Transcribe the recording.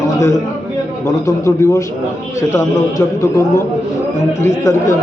আমাদের গণতন্ত্র দিবস, সেটা আমরা উদযাপিত করব এবং 30 তারিখে।